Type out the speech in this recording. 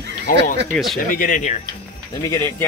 Hold on. Let me get in here. Let me get in.